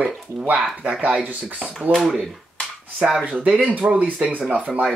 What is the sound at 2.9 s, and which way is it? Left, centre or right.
Speech, centre.